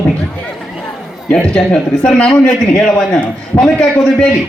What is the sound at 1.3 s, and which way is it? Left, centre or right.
A man's voice, centre.